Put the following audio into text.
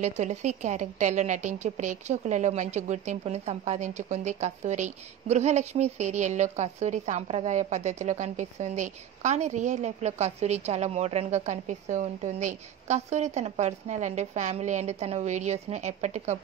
తులసి క్యారెక్టర్లో నటించి ప్రేక్షకులలో మంచి గుర్తింపును సంపాదించుకుంది కస్తూరి. గృహలక్ష్మి సీరియల్లో కస్తూరి సాంప్రదాయ పద్ధతిలో కనిపిస్తుంది. కానీ రియల్ లైఫ్లో కస్తూరి చాలా మోడ్రన్గా కనిపిస్తూ ఉంటుంది. కస్తూరి తన personal and family and తన వీడియోస్ను ఎప్పటికప్పుడు.